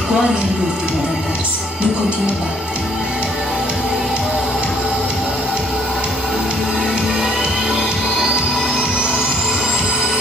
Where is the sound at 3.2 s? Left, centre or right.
Centre.